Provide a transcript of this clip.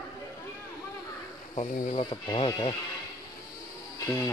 Paling la ta pa ta. King.